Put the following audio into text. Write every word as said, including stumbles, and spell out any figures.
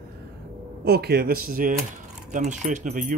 Okay, this is a demonstration of a